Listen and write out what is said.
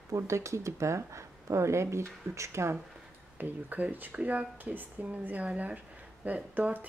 Buradaki gibi böyle bir üçgen ve yukarı çıkacak kestiğimiz yerler ve dört.